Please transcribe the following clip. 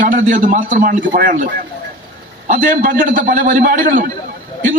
കാണരുത് എന്ന് മാത്രമാണ് എനിക്ക് പറയാനുള്ളത്. അദ്ദേഹം പങ്കെടുത്ത പല പരിപാടികളിലും ഇന്ന്.